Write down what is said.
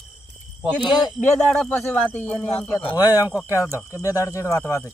કે બે દાડા પછી વાત એને એમ કહેતો. હવે એમ કોક કહેતો હતો કે બે દાડ ચેડ વાત વાત.